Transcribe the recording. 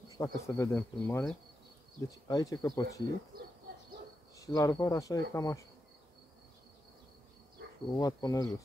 Nu știu dacă se vede în filmare. Deci aici e căpăcit și larvar așa e cam așa. Și o luat până jos.